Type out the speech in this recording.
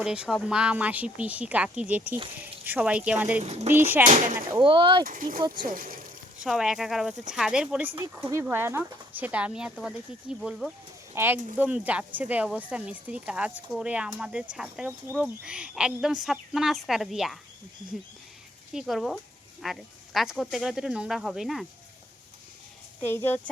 করে সব মা, মাসি, পিসি, কাকি, জেঠি সবাইকে আমাদের ডিশ অ্যান্টেনাটা, ওই কী করছো, সব একাকার অবস্থা। ছাদের পরিস্থিতি খুবই ভয়ানক, সেটা আমি আর তোমাদেরকে কি বলবো, একদম যাচ্ছে তাই অবস্থা। মিস্ত্রি কাজ করে আমাদের ছাদটাকে পুরো একদম সত্যানাশ করে দিয়া। কী করব, আর কাজ করতে গেলে তো একটু নোংরা হবে না। তো এই যে হচ্ছে।